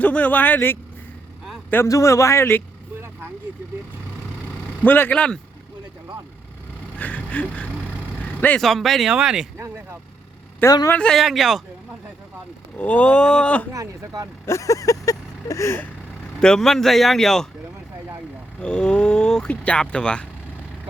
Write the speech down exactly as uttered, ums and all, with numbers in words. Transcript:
ซุมือว่าให้ลิก เติมซุมือว่าให้ลิก มือละถังยี่สิบลิตร มือละกี่ลัน มือละจะร่อน ได้ซ่อมไปเหนียวมานี่ ยังเลยครับ เติมน้ำมันใส่อย่างเดียว เดี๋ยวมันใส่สะกอน โอ้ งานนี่สะกอน เติมมันใส่อย่างเดียว เดี๋ยวมันใส่ยางเดียว โอ้คือจับแต่ว่า